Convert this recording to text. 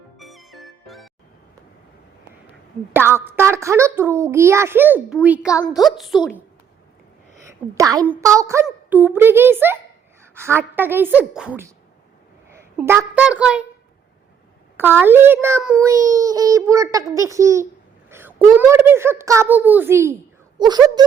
ডাক্তারখানত রোগী আসিল দুই কান্ধত চড়ি, ডাইন পাওখান তুবড়ে গেছে, হাতটা গেছে ঘুরি। ডাক্তার কয়, কালি না মুই এই বুড়াটাক দেখি, কোমর বিষত কাবু বুঝি, ওষুধ।